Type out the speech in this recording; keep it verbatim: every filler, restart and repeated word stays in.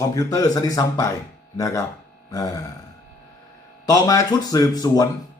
คอมพิวเตอร์ซะด้วยซ้ำไปนะครับ ต่อมาชุดสืบสวน